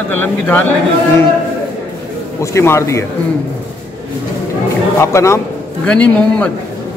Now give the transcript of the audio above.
लंबी धार लगी। उसकी मार दी है। आपका नाम? गनी मोहम्मद।